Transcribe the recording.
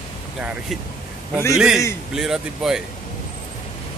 Nyari. Mau beli roti boy.